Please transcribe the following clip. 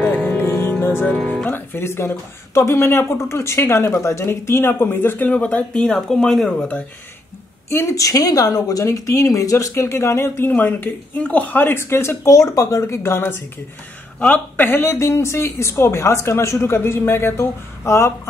पहली नजर, है ना। फिर इस गाने को, तो अभी मैंने आपको टोटल 6 गाने बताए, यानी कि 3 आपको मेजर स्केल में बताए, 3 आपको माइनर में बताए। इन 6 गानों को, यानी कि 3 मेजर स्केल के गाने और 3 माइनर के, इनको हर एक स्केल से कॉर्ड पकड़ के गाना सीखे। आप पहले दिन से इसको अभ्यास करना शुरू कर दीजिए। मैं कहता हूँ आप।